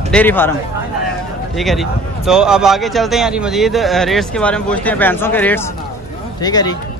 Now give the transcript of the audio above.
Dairy farm. ठीक है जी, तो अब आगे चलते हैं जी, मज़ीद रेट्स के बारे में पूछते हैं, भैंसों के रेट्स। ठीक है जी।